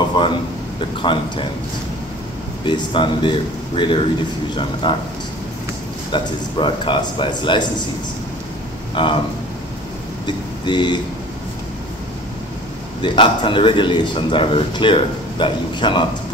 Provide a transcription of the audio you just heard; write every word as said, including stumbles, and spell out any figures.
Govern the content based on the Radio Rediffusion Act that is broadcast by its licensees. Um, the, the, the Act and the regulations are very clear that you cannot